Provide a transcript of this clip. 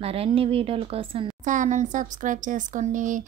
మరిన్ని వీడియోల కోసం ఛానల్ సబ్స్క్రైబ్ చేసుకోండి.